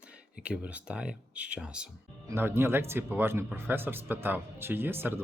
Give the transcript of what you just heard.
який виростає з часом. На одній лекції поважний професор спитав, чи є серед